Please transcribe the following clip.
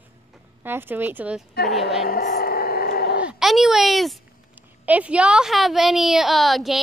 I have to wait till the video ends. Anyways, if y'all have any games.